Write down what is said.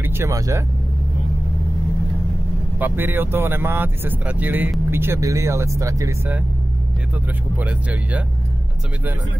Klíče má, že? Papíry od toho nemá, ty se ztratily, klíče byly, ale ztratily se. Je to trošku podezřelý, že? A co mi ten...